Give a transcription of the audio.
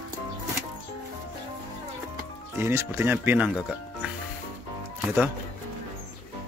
Ini sepertinya pinang, kakak. Gitu.